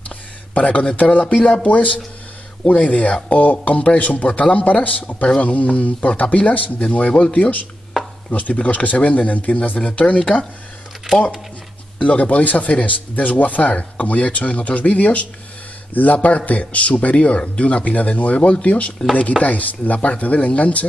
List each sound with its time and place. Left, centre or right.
0.6 s speech: left
8.3 s speech: left
12.0 s speech: left